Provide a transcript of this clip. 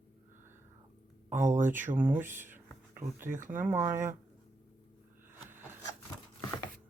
Але чомусь тут їх немає.